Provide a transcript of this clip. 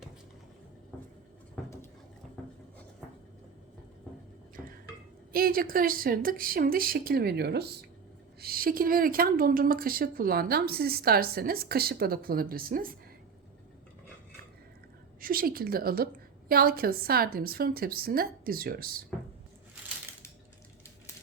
İyice karıştırdık. Şimdi şekil veriyoruz. Şekil verirken dondurma kaşığı kullanacağım. Siz isterseniz kaşıkla da kullanabilirsiniz. Şu şekilde alıp yağlı kağıt serdiğimiz fırın tepsisine diziyoruz.